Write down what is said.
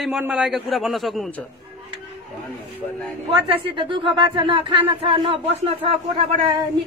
मनमा लागेका कुरा भन्न सक्नुहुन्छ। बच्चासित दुःख भएको छ, न खाना छ न बस्न छ, कोठाबाट।